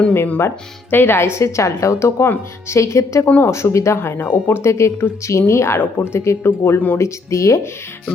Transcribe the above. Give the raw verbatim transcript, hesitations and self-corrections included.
Member, তাই রাইসের চালটাও তো কম, সেই ক্ষেত্রে কোনো অসুবিধা হয় না। ওপর থেকে একটু চিনি আর ওপর থেকে একটু গোলমরিচ দিয়ে।